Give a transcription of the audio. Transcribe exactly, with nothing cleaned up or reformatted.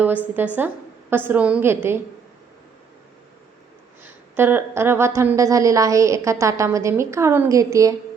व्यवस्थित असं पसरवून घेते. तर रवा थंड झालेला आहे, एका ताटामध्ये मी काढून घेते.